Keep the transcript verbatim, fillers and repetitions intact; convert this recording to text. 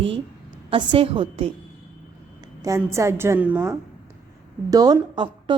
असे होते. त्यांचा जन्म दोन ऑक्टोबर.